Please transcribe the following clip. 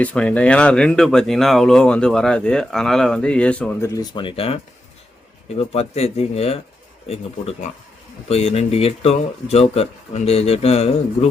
Release பண்ணிட்டேன். ஏன்னா 2 பார்த்தீங்கன்னா அவ்வளோவா வந்து வராது. அதனால் வந்து ஏசு வந்து ரிலீஸ் பண்ணிட்டேன். இப்போ 10 ஏற்றி இங்கே போட்டுக்கலாம். இப்போ 2 8ம் ஜோக்கர், 2 8ம் குரூப்.